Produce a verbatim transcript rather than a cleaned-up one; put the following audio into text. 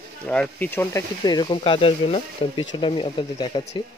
আর পিছনটা কিন্তু এরকম কাজ আসবে না, তো পিছনটা আমি আপনাদের দেখাচ্ছি।